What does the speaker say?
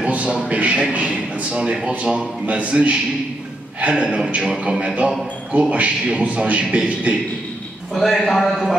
Hozan pêşeng jî, însanê hozan mezin jî hene nav civaka me da ku aştiyê hozan jî pêk tê. Xwedayê Teala.